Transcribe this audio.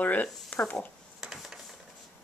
It purple.